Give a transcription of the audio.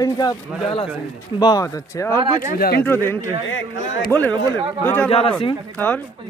इनका बहुत अच्छे। और कुछ इंट्रो दे, इंट्रो बोले रहो, बोले रहो। दो चार उजाला सिंह। और?